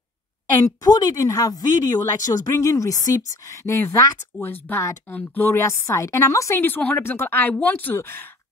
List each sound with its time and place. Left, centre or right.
0.7 s speech: left
4.4 s speech: left
5.6 s speech: left
6.6 s speech: left